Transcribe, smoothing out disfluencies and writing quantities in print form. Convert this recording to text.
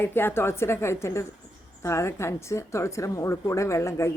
ആ തുളസിയുടെ കഴുത്തിന്റെ താഴെ കാണിച്ച് തുളസിയുടെ മുകളിൽ കൂടെ വെള്ളം കഴുകി.